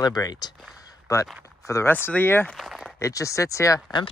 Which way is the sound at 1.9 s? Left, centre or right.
Left.